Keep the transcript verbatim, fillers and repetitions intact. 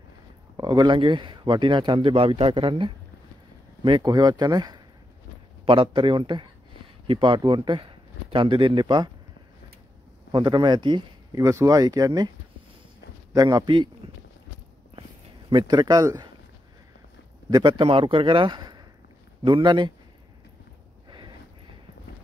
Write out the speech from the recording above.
ඔයගොල්ලන්ගේ වටිනා ඡන්දේ භාවිතා කරන්න. මේ කොහෙවත් යන පඩත්තරයොන්ට හිපාටුවන්ට ඡන්දෙ දෙන්න එපා. හොඳටම ඇති ඉවසුවා. ඒ කියන්නේ දැන් අපි මෙච්චර කල් දෙපැත්ත මාරු කර කර දුන්නනේ.